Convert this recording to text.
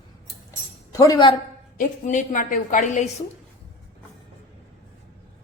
થોડી વાર 1 મિનિટ માટે ઉકાળી લઈશું.